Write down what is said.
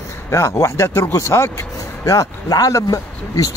يا وحده ترقص هاك، يا العالم.